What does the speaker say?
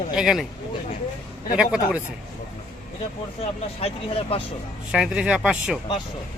এখানে এটা কত পড়েছে? এটা পড়ছে আপনার 37,500। 37,500। 500।